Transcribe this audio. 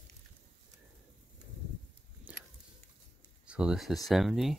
So this is 70.